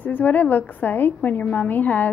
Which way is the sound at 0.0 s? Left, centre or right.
Left.